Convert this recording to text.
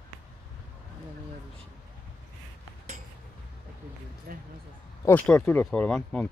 Ostor tudod, hol van? Mondd.